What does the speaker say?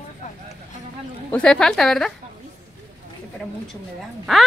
Usted falta, ¿verdad? Sí, pero mucho me dan. Ah.